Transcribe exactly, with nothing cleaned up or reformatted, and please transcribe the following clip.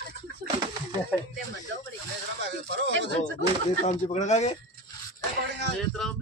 ये काम से पकड़ेगा।